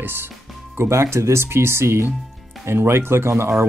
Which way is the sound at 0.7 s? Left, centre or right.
Right.